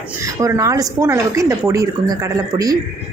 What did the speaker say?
ஒரு 4 ஸ்பூன் அளவுக்கு இந்த பொடி இருக்குங்க, கடலை பொடி.